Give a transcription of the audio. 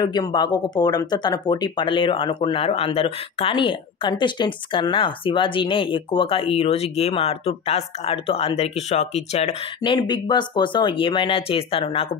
ఆరోగ్యం బాగోకపోవడంతో తన పోటీ పడలేరు అనుకున్నారు అందరూ. కానీ కంటెస్టెంట్స్ కన్నా శివాజీనే ఎక్కువగా ఈరోజు గేమ్ ఆడుతూ, టాస్క్ ఆడుతూ అందరికీ షాక్ ఇచ్చాడు. నేను బిగ్ బాస్ కోసం ఏమైనా చేస్తాను, నాకు.